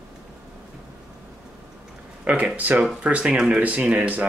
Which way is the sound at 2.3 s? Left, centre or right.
Right.